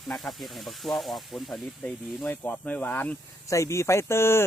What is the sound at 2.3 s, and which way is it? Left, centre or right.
Speech, left.